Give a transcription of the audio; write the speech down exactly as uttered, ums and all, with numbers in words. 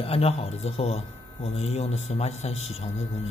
安装好了之后啊，我们用的是 Machi 三洗床的功能。